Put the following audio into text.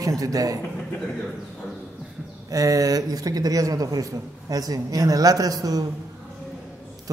Today. Γι' αυτό και ταιριάζει με τον Χρήστο. Έτσι. Είναι λάτρες του.